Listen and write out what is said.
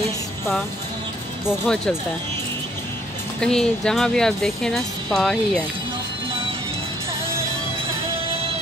Spa बहुत चलता है, कहीं जहाँ भी आप देखें ना स्पा ही है।